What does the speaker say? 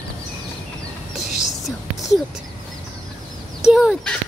They're so cute. Cute.